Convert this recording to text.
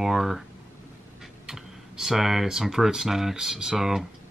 Or say some fruit snacks. So.